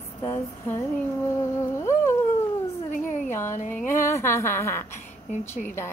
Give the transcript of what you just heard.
That's honeymoon. Ooh, sitting here yawning. Your tree.